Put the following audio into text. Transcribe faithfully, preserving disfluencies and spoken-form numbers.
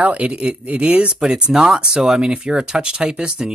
It, it, it is, but it's not. So, I mean, if you're a touch typist and